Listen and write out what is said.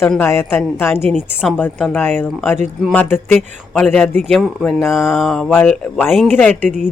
താൻ ജനിച്ച സമ്പത്തുണ്ടായതും ആ ഒരു മതത്തെ വളരെയധികം പിന്നെ ഭയങ്കരമായിട്ട്.